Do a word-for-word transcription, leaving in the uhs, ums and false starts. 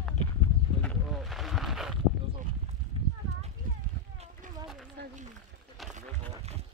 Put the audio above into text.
어, 일어서.